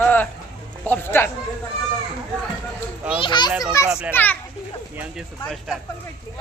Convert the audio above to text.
Pop star. बोललाय बघू आपल्याला. ही आमची सुपरस्टार.